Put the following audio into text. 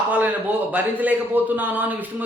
పాపాలను భరించలేకపోతున్నాను అని విష్ణు.